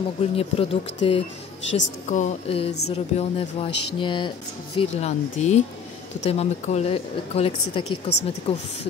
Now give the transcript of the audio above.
Ogólnie produkty, wszystko zrobione właśnie w Irlandii. Tutaj mamy kolekcję takich kosmetyków.